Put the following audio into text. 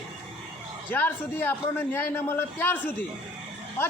જ્યાર સુધી આપણને ન્યાય ન મળે ત્યાર સુધી.